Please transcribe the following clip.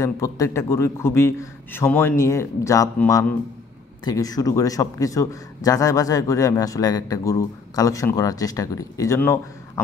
আমি প্রত্যেকটা গরুই খুবই সময় নিয়ে জাত মান থেকে শুরু করে সব কিছু যাচাই বাছাই করে আমি আসলে এক একটা গরু কালেকশন করার চেষ্টা করি। এই জন্য।